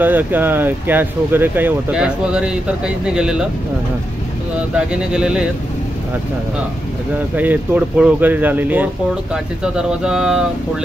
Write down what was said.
Cash वगैरे काही होतं का? कॅश वगैरे इतर काहीच नाही गेलेलं. दागिने गेलेले आहेत. अच्छा. काही तोडफोड वगैरे झालेली आहे? तोडफोड, काचेचा दरवाजा फोडले.